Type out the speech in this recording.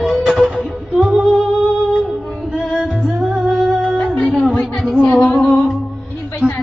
Itong nadarama ko. In-invite natin si ano, no? In-invite natin.